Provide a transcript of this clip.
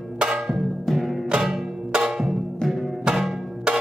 (no speech)